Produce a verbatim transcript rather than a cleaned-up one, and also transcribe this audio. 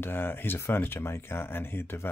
Uh, he's a furniture maker, and he developed.